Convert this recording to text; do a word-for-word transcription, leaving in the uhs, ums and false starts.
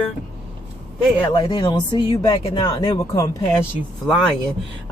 They act like they don't see you backing out, and they will come past you flying.